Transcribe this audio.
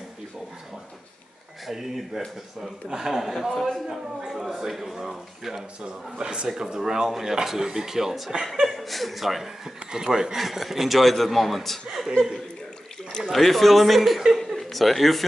People. So. I need that, so. Oh no. For the sake of realm. Yeah, so for the sake of the realm, you have to be killed. Sorry. Don't worry. Enjoy the moment. Thank you. Are you filming? Sorry? Are you